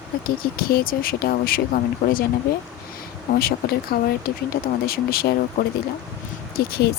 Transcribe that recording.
বা কী কী খেয়েছো সেটা অবশ্যই কমেন্ট করে জানাবে। আমার সকালের খাবারের টিফিনটা তোমাদের সঙ্গে শেয়ারও করে দিলাম কী খেয়েছি।